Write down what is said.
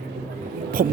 ผม